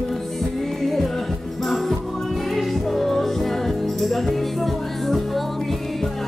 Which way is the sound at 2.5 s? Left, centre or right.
Centre.